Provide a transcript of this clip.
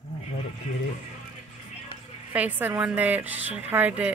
Don't let it get it. Faye said one day she tried to